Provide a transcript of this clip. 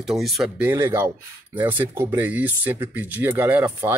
Então isso é bem legal, né? Eu sempre cobrei isso, sempre pedi, a galera faz.